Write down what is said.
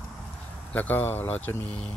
แล้วก็เราจะมี